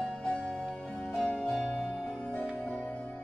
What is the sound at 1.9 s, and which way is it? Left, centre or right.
Music, left.